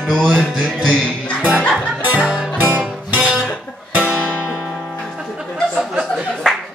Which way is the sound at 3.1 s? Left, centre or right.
Centre.